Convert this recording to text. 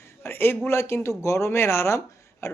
আর এগুলা কিন্তু গরমের আরাম। আর।